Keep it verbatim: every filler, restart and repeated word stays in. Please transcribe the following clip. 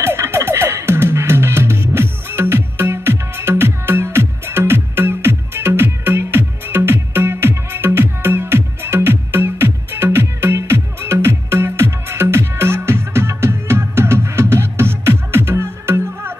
(no speech)